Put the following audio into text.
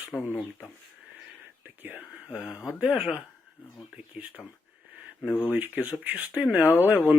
Основному там таке одежа, от якісь там невеличкі запчастини, але вони.